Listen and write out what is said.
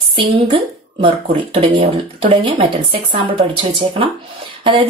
Zinc, mercury തുടങ്ങിയ metals. Example പഠിച്ചു വെച്ചേക്കണം. അതായത്